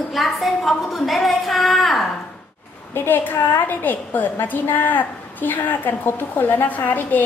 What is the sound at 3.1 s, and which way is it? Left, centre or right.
A woman's voice, left.